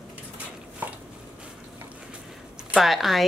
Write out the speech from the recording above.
But I